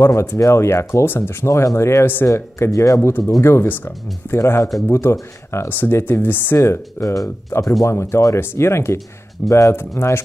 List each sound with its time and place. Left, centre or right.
0.0 s speech: left
1.5 s speech: left
3.0 s speech: left
9.5 s speech: left
9.8 s speech: left